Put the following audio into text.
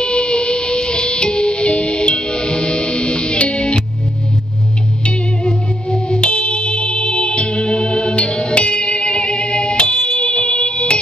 (no speech)